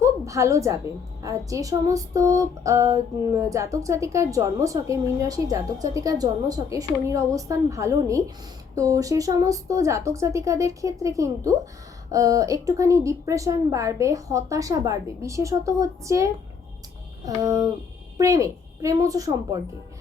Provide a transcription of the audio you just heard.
খুব ভালো যাবে। আর যে সমস্ত জাতক জাতিকার জন্মছকে, মীন রাশির জাতক জাতিকার জন্মছকে শনির অবস্থান ভালো নেই, তো সে সমস্ত জাতক জাতিকাদের ক্ষেত্রে কিন্তু একটুখানি ডিপ্রেশন বাড়বে, হতাশা বাড়বে, বিশেষত হচ্ছে প্রেমজ সম্পর্কে।